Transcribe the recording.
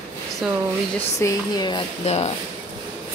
So we just stay here at the